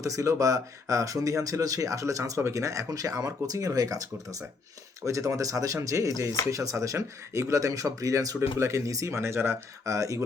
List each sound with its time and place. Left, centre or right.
0.0 s speech: right